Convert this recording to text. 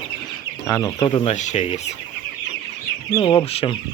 А ну, хто тут у нас ще є? Ну, в общем,